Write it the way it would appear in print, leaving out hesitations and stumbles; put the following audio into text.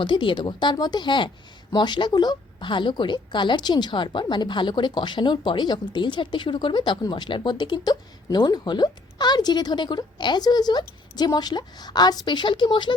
মধ্যে দিয়ে দেবো। তার মধ্যে হ্যাঁ, মশলাগুলো ভালো করে কালার চেঞ্জ হওয়ার পর, মানে ভালো করে কষানোর পরে যখন তেল ছাড়তে শুরু করবে তখন মশলার মধ্যে কিন্তু নুন, হলুদ আর জিরে ধনে গুঁড়ো, অ্যাজ ইউজুয়াল যে মশলা। আর স্পেশাল কি মশলা?